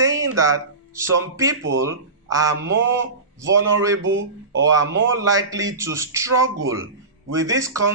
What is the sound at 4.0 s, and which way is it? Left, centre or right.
Speech, right.